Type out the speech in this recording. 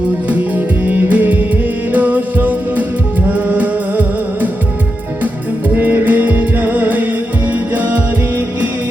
বুঝি নেমে এলো সন্ধ্যা, ভেবে যাই কি জানি কি।